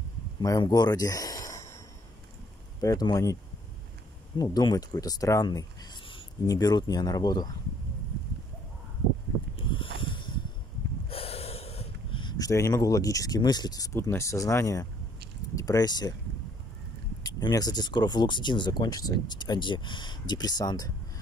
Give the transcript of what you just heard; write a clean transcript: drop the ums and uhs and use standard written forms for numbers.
В моем городе. Поэтому они, ну, думают, какой-то странный, и не берут меня на работу. Что я не могу логически мыслить, спутанность сознания, депрессия. И у меня, кстати, скоро флуоксетин закончится, антидепрессант.